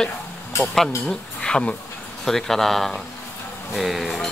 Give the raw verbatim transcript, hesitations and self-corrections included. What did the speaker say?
こうパンにハム、それから、えー